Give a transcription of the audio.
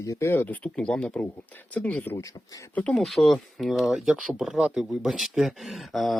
доступну вам напругу. Це дуже зручно. При тому, що якщо брати, вибачте,